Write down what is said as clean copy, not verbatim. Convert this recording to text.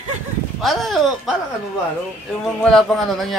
Parang ano ba, no? Yung wala pang ano, nangyari.